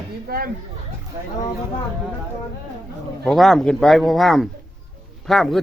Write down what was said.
พ่อพราหมณ์ขึ้นไป พ่อพราหมณ์ พราหมณ์คือ